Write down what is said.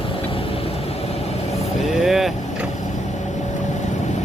สี่